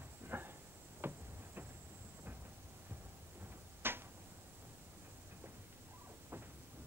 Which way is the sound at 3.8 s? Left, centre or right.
Right.